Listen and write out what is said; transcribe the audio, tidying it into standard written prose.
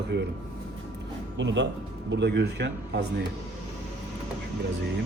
Takıyorum. Bunu da burada gözüken hazneye. Şunu biraz eğeyim.